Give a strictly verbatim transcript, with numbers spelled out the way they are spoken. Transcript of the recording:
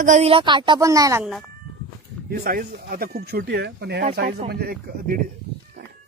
गरीला काटा पण नाही लागणार. ही साईज आता खूप छोटी आहे, पण ह्या साईज म्हणजे एक दीड.